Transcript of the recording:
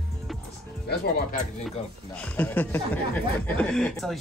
That's why my package didn't come. Nah. So.